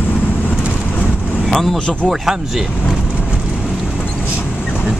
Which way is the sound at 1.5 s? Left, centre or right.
Centre.